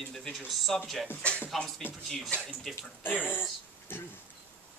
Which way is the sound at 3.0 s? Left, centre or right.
Left.